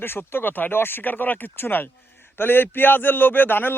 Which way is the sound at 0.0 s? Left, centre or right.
Left.